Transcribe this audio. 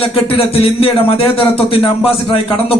കെട്ടിടത്തിൽ ഇന്ത്യയുടെ മതേതരത്വത്തിന്റെ അംബാസിഡറായി കടന്നു.